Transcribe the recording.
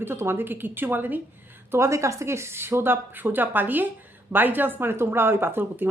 তোমাদেরকে কিচ্ছু বলেনি, তোমাদের কাছ থেকে সোজা সোজা পালিয়ে বাই চান্স মানে তোমরা ওই পাথর প্রতিমা।